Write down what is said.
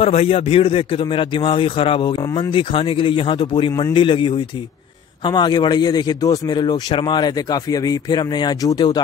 पर भैया भीड़ देख के तो मेरा दिमाग ही खराब हो गया। मंदी खाने के लिए यहाँ तो पूरी मंडी लगी हुई थी। हम आगे बढ़े, ये देखिए दोस्त मेरे लोग शर्मा रहे थे काफ़ी अभी। फिर हमने यहाँ जूते उतार।